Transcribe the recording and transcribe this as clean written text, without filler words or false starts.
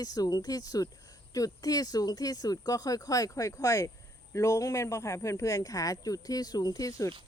สูงที่สุด จุดที่สูงที่สุดก็ค่อยๆค่อยๆลงแม่นบ่ค่ะเพื่อนๆค่ะจุดที่สูงที่สุด